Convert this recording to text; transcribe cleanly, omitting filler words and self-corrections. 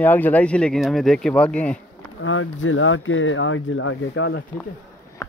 आग जलाई थी लेकिन हमें देख के भाग गए हैं। आग जला के काला, ठीक है।